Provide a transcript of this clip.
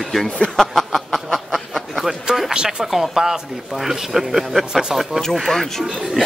Il y a une Écoute, à chaque fois qu'on parle, c'est des punchs, on s'en sort pas. Joe Punch.